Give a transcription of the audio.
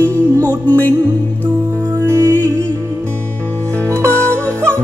Một mình tôi. Bâng khuâng.